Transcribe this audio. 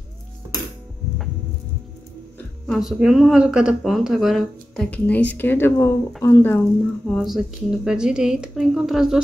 Ó, subi uma rosa cada ponta, agora tá aqui na esquerda, eu vou andar uma rosa aqui indo pra direita pra encontrar as duas.